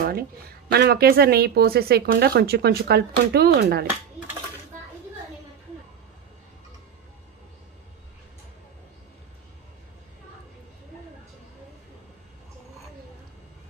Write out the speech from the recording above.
మనం ఒకేసారి నెయ్యి పోసేసేయకుండా కొంచెం కొంచెం కలుపుకుంటూ ఉండాలి.